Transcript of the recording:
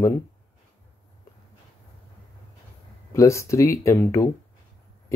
Plus 3m2.